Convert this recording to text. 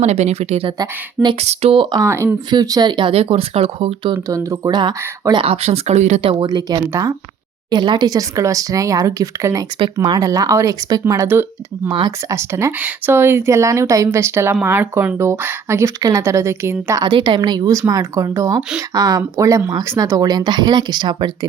Benefit ಇರುತ್ತೆ. Next in future ಯಾವುದೇ ಕೋರ್ಸ್ಗಳಿಗೆ ಹೋಗ್ತು ಅಂತಂದರೂ ಕೂಡ ಒಳ್ಳೆ ಆಪ್ಷನ್ಸ್ಗಳು ಇರುತ್ತೆ ಓದಲಿಕ್ಕೆ ಅಂತ. ಎಲ್ಲ ಟೀಚರ್ಸ್ಗಳು ಅಷ್ಟೇ, ಯಾರೂ ಗಿಫ್ಟ್ಗಳನ್ನ ಎಕ್ಸ್ಪೆಕ್ಟ್ ಮಾಡಲ್ಲ. ಅವ್ರು ಎಕ್ಸ್ಪೆಕ್ಟ್ ಮಾಡೋದು ಮಾರ್ಕ್ಸ್ ಅಷ್ಟೇ. ಸೊ ಇದೆಲ್ಲ ನೀವು ಟೈಮ್ ವೇಸ್ಟೆಲ್ಲ ಮಾಡಿಕೊಂಡು ಗಿಫ್ಟ್ಗಳನ್ನ ತರೋದಕ್ಕಿಂತ ಅದೇ ಟೈಮ್ನ ಯೂಸ್ ಮಾಡಿಕೊಂಡು ಒಳ್ಳೆ ಮಾರ್ಕ್ಸ್ನ ತೊಗೊಳ್ಳಿ ಅಂತ ಹೇಳೋಕ್ಕೆ ಇಷ್ಟಪಡ್ತೀನಿ.